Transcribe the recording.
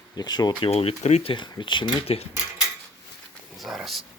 Якщо от його відкрити, відчинити. Зараз.